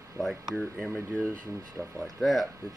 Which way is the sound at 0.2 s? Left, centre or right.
Centre.